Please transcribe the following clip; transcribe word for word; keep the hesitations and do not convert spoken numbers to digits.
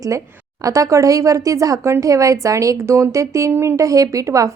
आता कढईवरती झाकण ठेवायचं आणि एक दोन ते तीन मिनटं हे पीठ वाफ.